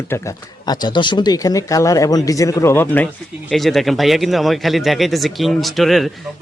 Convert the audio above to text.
টাকা। আচ্ছা দর্শক বন্ধু, এখানে কালার এবং ডিজাইনের কোনো অভাব নাই। এই যে দেখেন ভাইয়া কিন্তু আমাকে খালি দেখাইতেছে কিং স্টোরের।